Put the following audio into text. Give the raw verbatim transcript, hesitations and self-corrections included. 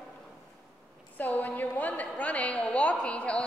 So when you're one, running or walking, you can only